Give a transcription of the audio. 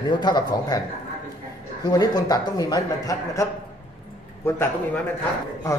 นิ้วเท่ากับ2แผ่น คือวันนี้คนตัดต้องมีไม้บรรทัดนะครับ คนตัดต้องมีไม้บรรทัด